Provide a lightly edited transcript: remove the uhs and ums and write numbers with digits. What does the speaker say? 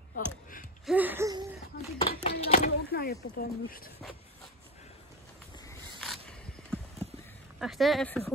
Oh. Want ik dacht dat je dan ook naar je papa moest. Wacht, hè, even goed.